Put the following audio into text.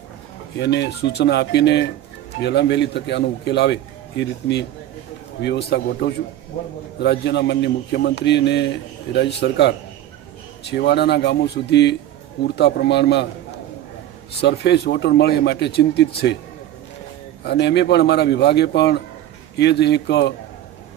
એને સૂચના આપીને વહેલામાં વહેલી તકે આનો ઉકેલ આવે એ રીતની વ્યવસ્થા ગોઠવશું. રાજ્યના માનનીય મુખ્યમંત્રી અને રાજ્ય સરકાર છેવાડાના ગામો સુધી પૂરતા પ્રમાણમાં સરફેસ વોટર મળે એ માટે ચિંતિત છે અને અમે પણ, અમારા વિભાગે પણ એ જ એક.